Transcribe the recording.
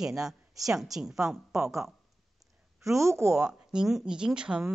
且呢向警方报告。如果您已经成。